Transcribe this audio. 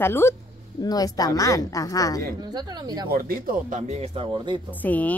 Salud no está mal. Bien, ajá. Está bien. Nosotros lo miramos. Y gordito también está gordito. Sí.